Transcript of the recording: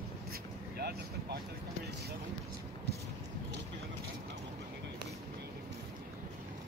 यार जब तक 5 तारीख का मैं इधर हूँ, रोज पे जाना प्लान था वॉक करने का, एक दिन।